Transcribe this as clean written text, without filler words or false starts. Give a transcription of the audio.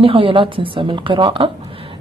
النهاية لا تنسى من القراءة.